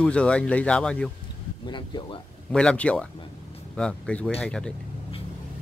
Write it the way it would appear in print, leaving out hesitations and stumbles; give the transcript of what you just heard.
Giờ anh lấy giá bao nhiêu? 15 triệu ạ. 15 triệu ạ? Vâng, cây chuối hay thật đấy.